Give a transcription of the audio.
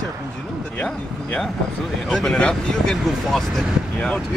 Happens, you know. That you can, Yeah, absolutely. Open it up. You can go fast then. Yeah.